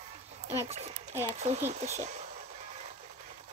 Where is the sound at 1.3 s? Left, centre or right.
Right.